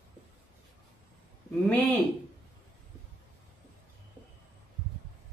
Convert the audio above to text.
మీ.